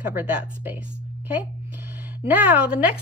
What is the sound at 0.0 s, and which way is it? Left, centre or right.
Speech, centre.